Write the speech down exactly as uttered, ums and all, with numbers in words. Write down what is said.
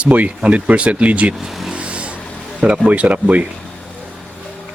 Boy, one hundred percent legit. Sarap boy, sarap boy.